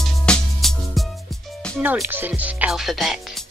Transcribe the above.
Nonsense alphabet.